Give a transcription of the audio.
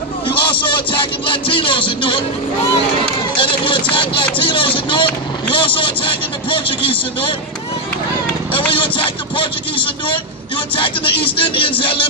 You also attacking Latinos in Newark. And if you attack Latinos in Newark, you're also attacking the Portuguese in Newark. And when you attack the Portuguese in Newark, you're attacking the East Indians that live